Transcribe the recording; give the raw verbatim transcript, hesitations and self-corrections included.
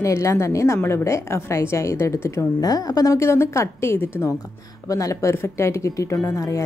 എല്ലാം തന്നെ നമ്മളിവിടെ ഫ്രൈ ചെയ്തെടുത്തിട്ടുണ്ട്. അപ്പോൾ നമുക്കിതൊന്ന് കട്ട് ചെയ്തിട്ട് നോക്കാം. അപ്പോൾ നല്ല പെർഫെക്റ്റ് ആയിട്ട് കിട്ടിയിട്ടുണ്ടോ എന്ന് അറിയാം.